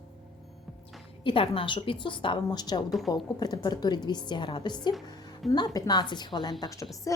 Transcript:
І так, нашу піцу ставимо ще у духовку при температурі 200 градусів на 15 хвилин, так щоб сир